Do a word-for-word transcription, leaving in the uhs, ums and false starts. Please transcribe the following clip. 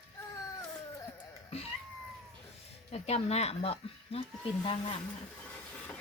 จะจำน้ำบ่เนาะไปปิ่นทางน้ำมา